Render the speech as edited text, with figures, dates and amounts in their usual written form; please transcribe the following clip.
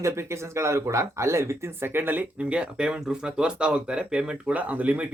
Applications ಗಳಾದ್ರೂ ಕೂಡ ಅಲ್ಲೇ with in second ಅಲ್ಲಿ ನಿಮಗೆ ಪೇಮೆಂಟ್ ಪ್ರೂಫ್ ನ ತೋರಿಸ್ತಾ ಹೋಗ್ತಾರೆ. ಪೇಮೆಂಟ್ ಕೂಡ ಒಂದು ಲಿಮಿಟ್.